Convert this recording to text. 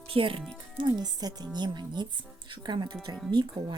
Piernik. No niestety nie ma nic. Szukamy tutaj Mikołaja.